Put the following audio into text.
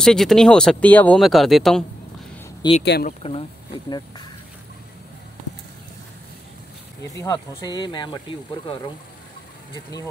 से जितनी हो सकती है वो मैं कर देता हूँ। ये कैमरा करना एक मिनट, ये भी हाथों से मैं मट्टी ऊपर कर रहा हूँ जितनी हो।